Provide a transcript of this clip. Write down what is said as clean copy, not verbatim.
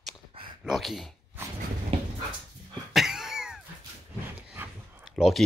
Loki. Loki.